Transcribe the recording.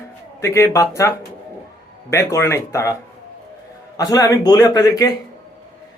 থেকে বাচ্চা বের করে নাই তারা। আসলে আমি বলি আপনাদেরকে।